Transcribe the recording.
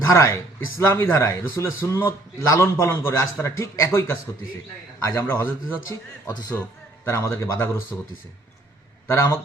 ধারায়, ইসলামী ধারায় রসুলের সুন্নত লালন পালন করে আজ তারা ঠিক একই কাজ করতেছে। আজ আমরা হজরতে যাচ্ছি, অথচ তারা আমাদেরকে বাধাগ্রস্ত করতেছে। তারা।